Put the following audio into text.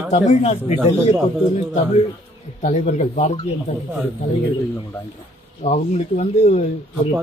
தமிழ்நாட்டு டெல்லியை பொறுத்தவரை தமிழ் தலைவர்கள், பாரதிய ஜனதா கட்சி தலைவர்கள், அவங்களுக்கு வந்து ஒரு